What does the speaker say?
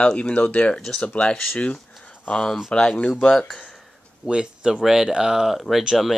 Even though they're just a black shoe, black nubuck with the red Jumpman.